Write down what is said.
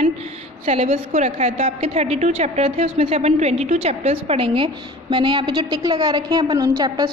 Syllabus को रखा है। तो आपके 32 चैप्टर थे, उसमें से अपन 22 चैप्टर्स पढ़ेंगे। मैंने यहाँ पे जो टिक लगा रखे हैं, अपन उन चैप्टर्स।